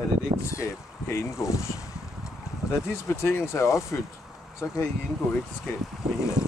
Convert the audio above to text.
At et ægteskab kan indgås. Og da disse betingelser er opfyldt, så kan I indgå ægteskab med hinanden.